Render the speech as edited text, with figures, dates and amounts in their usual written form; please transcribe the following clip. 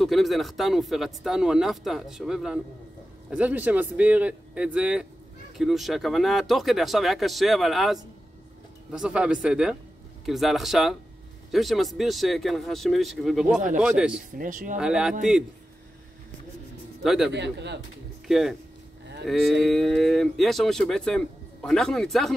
כאילו זה נחתנו ופרצתנו ענפת, תשובב לנו. אז יש מי שמסביר את זה, כאילו שהכוונה תוך כדי, עכשיו היה קשה, אבל אז בסוף היה בסדר, כאילו זה על עכשיו. יש מי שמסביר שכן, שמביא שברוח הקודש, על העתיד. לא יודע בדיוק. כן. יש אומרים שבעצם אנחנו ניצחנו.